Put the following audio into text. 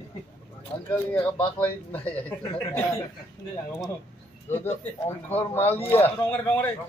Uncle ni baklai nai. Jodi ongkhor maliya.